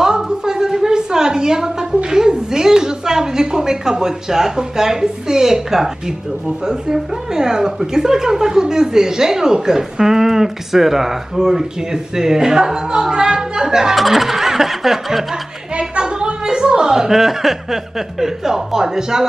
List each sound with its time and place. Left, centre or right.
0.0 s a sound: centre
2.0 s a woman's voice: centre
13.9 s a woman's voice: centre
15.8 s a woman's voice: centre